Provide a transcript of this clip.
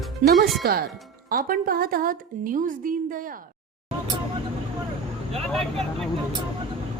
नमस्कार, आपण पाहत आहात न्यूज दीनदयाळ.